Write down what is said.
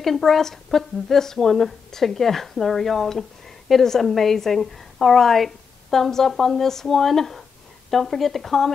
Chicken breast, put this one together, y'all. It is amazing. All right, thumbs up on this one. Don't forget to comment.